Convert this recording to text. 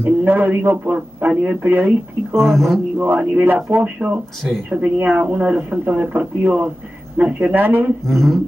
No lo digo a nivel periodístico, lo digo a nivel apoyo. Sí. Yo tenía uno de los centros deportivos nacionales.